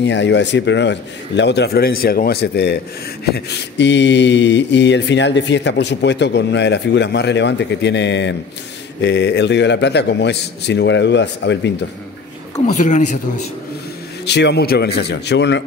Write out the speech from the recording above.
Iba a decir, pero no, la otra Florencia, como es este. Y el final de fiesta, por supuesto, con una de las figuras más relevantes que tiene el Río de la Plata, como es, sin lugar a dudas, Abel Pintos. ¿Cómo se organiza todo eso? Lleva mucha organización. Lleva una